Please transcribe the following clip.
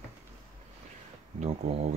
Donc on